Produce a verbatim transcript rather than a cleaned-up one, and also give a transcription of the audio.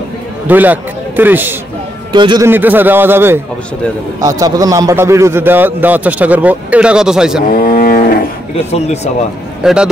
দুই লাখ তিরিশ। কেউ যদি নিতে চায় দেওয়া যাবে? অবশ্যই দেওয়া যাবে। আচ্ছা, আপনাদের নাম্বারটা ভিডিওতে দেওয়া দেওয়ার চেষ্টা করবো। এটা কত চাইছেন? এটা চল্লিশ চাওয়া। এটা।